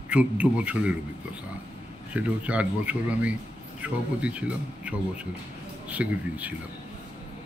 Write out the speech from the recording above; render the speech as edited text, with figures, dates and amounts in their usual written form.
14 বছরের অভিজ্ঞতা, সেটা হচ্ছে 8 বছর আমি সভাপতি ছিলাম, 6 বছর সেক্রেটারি ছিলাম।